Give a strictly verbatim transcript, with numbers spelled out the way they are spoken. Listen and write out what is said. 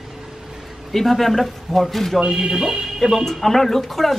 এইভাবে আমরা ভরপুর জল দিয়ে দেবো এবং আমরা লক্ষ্য রাখবো।